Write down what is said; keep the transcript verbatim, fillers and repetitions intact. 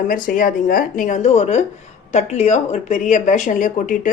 மாதிரி செய்யாதீங்க. நீங்கள் வந்து ஒரு தட்டுலேயோ ஒரு பெரிய பேஷன்லேயோ கொட்டிட்டு.